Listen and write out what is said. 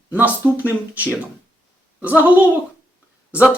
Наступним чином. Заголовок. За